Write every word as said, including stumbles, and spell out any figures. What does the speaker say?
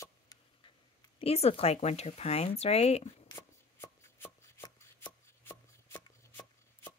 These look like winter pines, right?